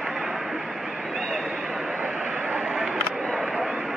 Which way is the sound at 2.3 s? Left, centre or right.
Right.